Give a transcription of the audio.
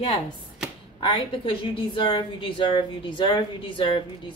Yes. All right, because you deserve, you deserve, you deserve, you deserve, you deserve.